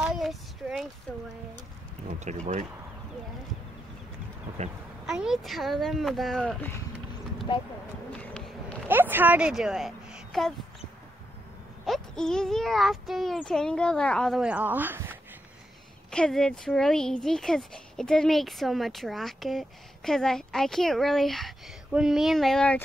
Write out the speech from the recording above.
All your strength away. You want to take a break? Yeah. Okay. I need to tell them about biking. It's hard to do it because it's easier after your training wheels are all the way off. Because it's really easy because it does make so much racket. Because I can't really, when me and Layla are